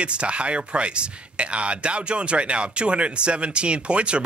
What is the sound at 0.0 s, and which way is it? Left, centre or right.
Speech, right.